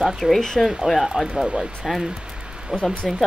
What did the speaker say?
Saturation, oh yeah, I divided by 10 or something.